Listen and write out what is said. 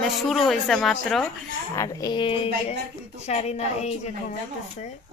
শুরু হয়েছে মাত্র। আর এই যে শারিনা এই যে ঘুমাইতেছে।